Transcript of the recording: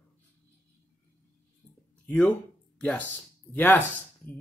You? Yes. Yes.